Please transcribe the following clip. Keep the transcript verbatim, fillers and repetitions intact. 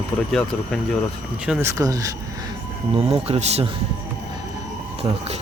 По радіатору кондьора тут нічого не скажеш. Воно мокре все. Так.